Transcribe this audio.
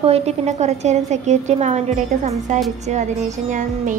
പോയിട്ട് പിന്നെ കുറച്ച് നേരം സെക്യൂരിറ്റി മാമന്റെ കൂടെയൊക്കെ സംസാരിച്ചു. അതിനുശേഷം ഞാൻ മെയിൻ